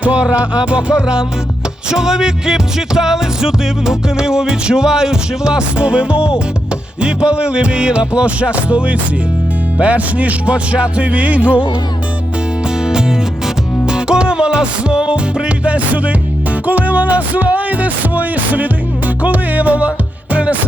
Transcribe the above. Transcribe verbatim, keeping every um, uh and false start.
Тора або Коран. Чоловіки б читали цю дивну книгу, відчуваючи власну вину, і палили б її на площах столиці, перш ніж почати війну. Коли вона знову прийде сюди, коли вона знайде свої сліди, коли вона принесе.